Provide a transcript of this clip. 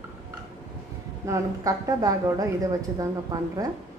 நான் கட்டை பேக்கோட இதை வச்சு தாங்க பண்ணுறேன்.